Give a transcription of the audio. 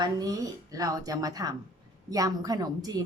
วันนี้เราจะมาทำยำขนมจีน